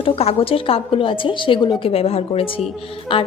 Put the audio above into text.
কাগজের কাপগুলো আছে সেগুলোকে ব্যবহার করেছি। আর